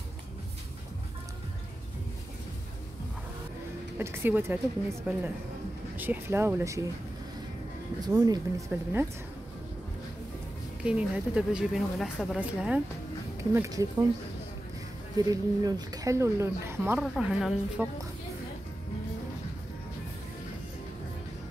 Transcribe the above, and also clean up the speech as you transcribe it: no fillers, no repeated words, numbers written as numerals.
هاد الكسيوات هادو بالنسبة لشي حفلة ولا شي زوينين بالنسبة للبنات. كاينين هادو دابا جايبينهم على حساب راس العام كما قلت لكم، ديري اللون الكحل واللون الأحمر هنا الفوق.